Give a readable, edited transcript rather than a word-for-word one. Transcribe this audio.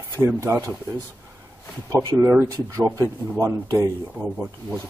Film database, the popularity dropping in one day, or what was it?